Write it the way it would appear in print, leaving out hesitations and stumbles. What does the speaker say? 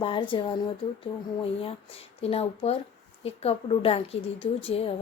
બહાર જવાનું હતું, તો હું અહીંયા તેના ઉપર એક કપડું ઢાંકી દીધું જે.